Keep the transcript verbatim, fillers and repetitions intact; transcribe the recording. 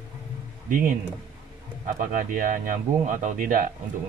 dingin, apakah dia nyambung atau tidak untuk.